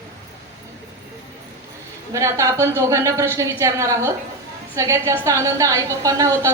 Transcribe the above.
बरं, आता आपण दोघांना प्रश्न विचारणार आहोत. सगळ्यात जास्त आनंद आई पप्पांना होत.